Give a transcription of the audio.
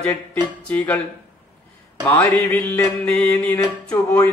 ചെട്ടിച്ചികൾ മാരിവില്ലെന്നേ നിനച്ചുപോയി.